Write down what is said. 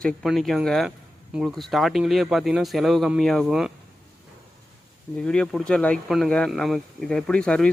Check பண்ணிக்கோங்க. உங்களுக்கு ஸ்டார்டிங்லேயே பார்த்தீங்கன்னா செலவு கம்மியாகும். இந்த வீடியோ பிடிச்சா லைக் பண்ணுங்கள். நம்ம இதை எப்படி சர்வீஸ்.